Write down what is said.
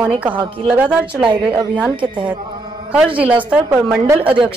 ने कहा कि लगातार चलाए गए अभियान के तहत हर जिला स्तर पर मंडल अध्यक्ष।